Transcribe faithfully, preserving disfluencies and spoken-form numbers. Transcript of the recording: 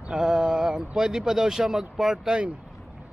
Uh, pwede pa daw siya mag part-time.